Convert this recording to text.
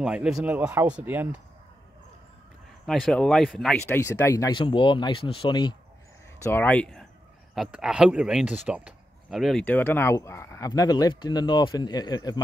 Like, lives in a little house at the end. Nice little life. Nice day today. Nice and warm, nice and sunny. It's all right. I hope the rains have stopped. I really do. I don't know. I've never lived in the north of my.